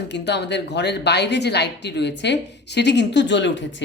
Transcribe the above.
কিন্তু আমাদের ঘরের বাইরে যে লাইটটি রয়েছে সেটি কিন্তু জ্বলে উঠেছে।